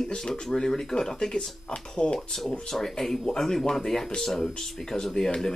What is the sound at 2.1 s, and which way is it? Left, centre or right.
Speech, centre.